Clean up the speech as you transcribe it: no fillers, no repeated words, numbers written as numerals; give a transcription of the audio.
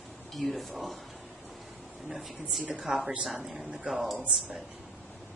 Beautiful. I don't know if you can see the coppers on there and the golds, but.